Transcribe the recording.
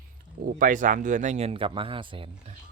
โอ้ไป3 เดือนได้เงินกลับมา500,000